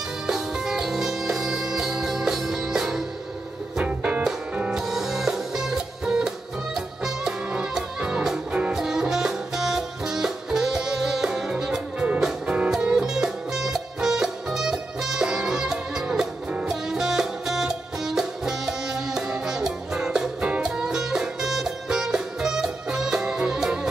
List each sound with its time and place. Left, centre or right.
0.3 s music: centre
3.7 s music: centre